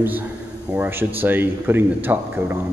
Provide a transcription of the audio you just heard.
Or I should say putting the top coat on.